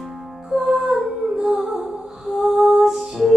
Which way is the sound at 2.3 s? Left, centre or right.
Centre.